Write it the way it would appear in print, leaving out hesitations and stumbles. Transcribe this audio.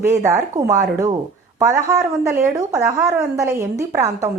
సుబేదార్ కుమారుడు. 1607, 1608 ప్రాంతంలో.